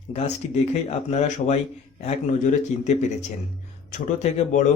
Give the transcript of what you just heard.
গাছটি দেখেই আপনারা সবাই এক নজরে চিনতে পেরেছেন। ছোট থেকে বড়।